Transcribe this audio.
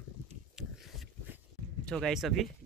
तो गाइस अभी।